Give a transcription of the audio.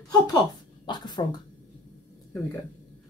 Hop off like a frog. Here we go.